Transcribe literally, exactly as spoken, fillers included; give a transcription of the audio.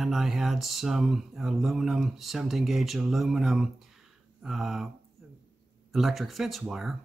And I had some aluminum, seventeen gauge aluminum uh, electric fence wire.